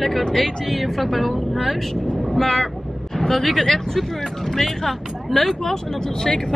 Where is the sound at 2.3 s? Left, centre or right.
Centre.